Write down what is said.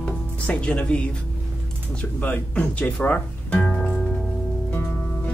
St. Genevieve. It's written by Jay Farrar.